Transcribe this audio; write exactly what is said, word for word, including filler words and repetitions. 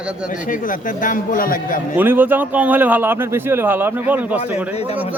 সেই কথা, তার দাম বলা লাগবে আপনি। উনি বলছে আমার কম হলে ভালো, আপনার বেশি হলে ভালো। আপনি বলেন কষ্ট করে। এই দাম হলে।